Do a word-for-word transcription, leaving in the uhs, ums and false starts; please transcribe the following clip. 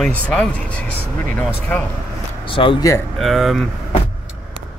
It's loaded. It's a really nice car. So yeah, um,